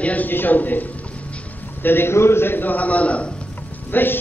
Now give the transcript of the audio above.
Wiersz 10. Wtedy król rzekł do Hamana: weź.